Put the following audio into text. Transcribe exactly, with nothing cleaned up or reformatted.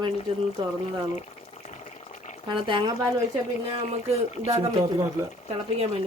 വേണ്ടിയിട്ടൊന്ന് തുറന്നതാണ്. കാരണം തേങ്ങാപ്പാൽ ഒഴിച്ചാൽ പിന്നെ നമുക്ക് ഇതാക്കാൻ പറ്റില്ല, തിളപ്പിക്കാൻ വേണ്ടി.